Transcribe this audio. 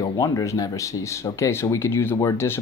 Your wonders never cease. Okay, so we could use the word discipline.